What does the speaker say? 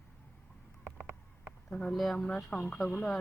তাহলে আমরা সংখ্যাগুলো।